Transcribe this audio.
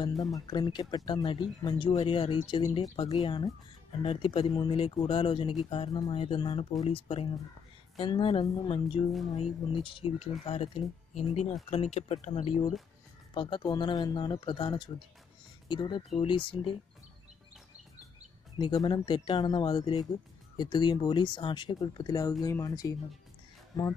ബന്ധം ആക്രമിക്കപ്പെട്ട നടി മഞ്ജു വാര്യരെ അറിയിച്ചതിന്റെ പകയാണ് 2013-ലെ ഗൂഢാലോചനയ്ക്ക് കാരണമായതെന്നാണ് പോലീസ് പറയുന്നത്. എന്നാൽ അന്ന് മഞ്ജുവുമായി ഒന്നിച്ചു ജീവിക്കുന്ന താരത്തിന് എന്തിന് ആക്രമിക്കപ്പെട്ട നടിയോട് പക തോന്നണമെന്നാണ് പ്രധാന ചോദ്യം. ഇതോടെ പോലീസിന്റെ നിഗമനം തെറ്റാണെന്ന വാദത്തിലേക്ക് എത്തുകയും പോലീസ് ആശയക്കുഴപ്പത്തിലാവുകയുമാണ് ചെയ്യുന്നത്.